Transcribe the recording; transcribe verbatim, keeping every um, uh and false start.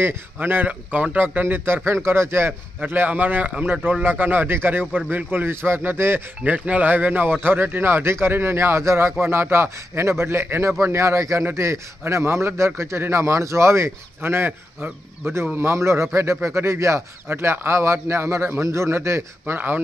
અને કોન્ટ્રાક્ટરની તરફેણ કરે છે. એટલે અમારે અમને ટોલ નાકાના અધિકારી ઉપર બિલકુલ વિશ્વાસ નથી. નેશનલ હાઈવેના ઓથોરિટીના અધિકારીને ત્યાં હાજર રાખવાના હતા, એને બદલે એને પણ ત્યાં રાખ્યા નથી અને મામલતદાર કચેરીના માણસો આવી અને બધું મામલો રફે દફે કરી ગયા. એટલે આ વાતને અમારે મંજૂર નથી. પણ.